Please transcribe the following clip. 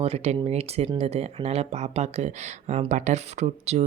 ஒரு 10 மினிட்ஸ் இருந்தது. அதனால் பாப்பாவுக்கு butter fruit juice.